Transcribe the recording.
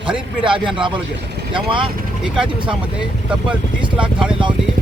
हरित बीड अभियान राबवलं गेलं, तेव्हा एका दिवसामध्ये तब्बल 30 लाख झाडे लावली.